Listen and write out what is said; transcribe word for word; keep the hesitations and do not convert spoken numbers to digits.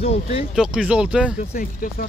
Olti to'qqiz yuz olti to'qson ikki to'qson.